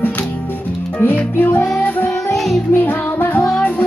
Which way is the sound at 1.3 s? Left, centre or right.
Left.